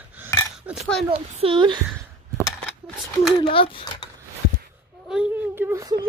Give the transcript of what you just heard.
Let's find all the food. Let's split it up. I can give us some.